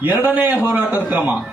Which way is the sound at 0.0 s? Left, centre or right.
Right.